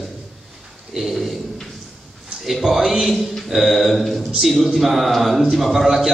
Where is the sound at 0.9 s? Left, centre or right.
Centre.